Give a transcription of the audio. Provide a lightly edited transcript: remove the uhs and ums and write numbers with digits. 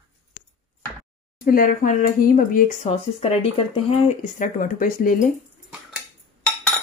बिस्मिल्लाहिर्रहमानिर्रहीम। अभी एक सॉस इसका रेडी करते हैं। इस तरह टमाटो पेस्ट ले लें।